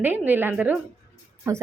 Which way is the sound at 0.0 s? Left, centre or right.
Right.